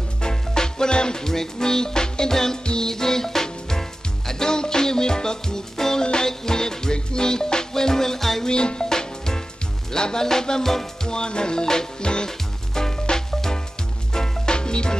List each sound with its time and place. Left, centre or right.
0.2 s music: left
2.6 s music: left
2.9 s music: centre
8.5 s music: left
12.0 s music: left
14.1 s music: centre
14.5 s music: left